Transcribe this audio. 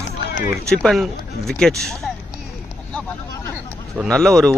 ஒரு chip and wicket. So நல்ல ஒரு.